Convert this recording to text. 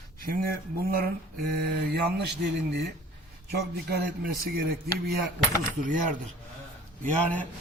Şimdi bunların yanlış delindiği, çok dikkat etmesi gerektiği bir yer, husustur, yerdir. Yani.